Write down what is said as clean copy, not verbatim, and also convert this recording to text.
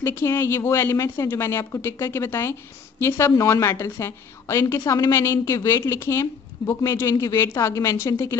लिखे हैं, ये वो एलिमेंट्स हैं जो मैंने आपको टिक करके बताएं, ये सब नॉन मेटल्स हैं और इनके सामने मैंने इनके वेट लिखे हैं। बुक में जो इनके वेट था आगे मेंशन थे।